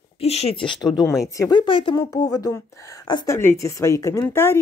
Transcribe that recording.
Пишите, что думаете вы по этому поводу. Оставляйте свои комментарии.